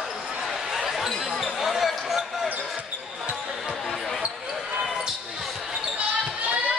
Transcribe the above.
It'll be Reese.